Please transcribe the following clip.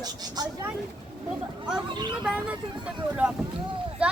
Ajan baba aslında ben de çok seviyorum.